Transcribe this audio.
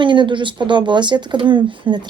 Мені не дуже сподобалось. Я така думаю, не.